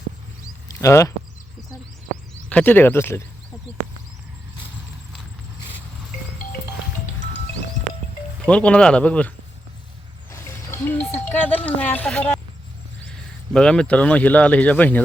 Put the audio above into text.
हा, खाते ते का तसलं ते? फोन कोणाचा आला बघ बरं. सकाळ नाही आता बरं. बघा मित्रांनो, हिला आलं हिच्या बहिणीचा.